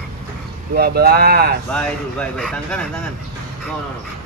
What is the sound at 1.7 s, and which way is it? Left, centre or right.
Speech, centre.